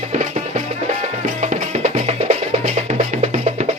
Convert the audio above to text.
(no speech)